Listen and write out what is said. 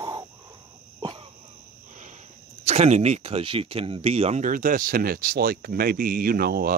It's kind of neat because you can be under this and it's like maybe, you know,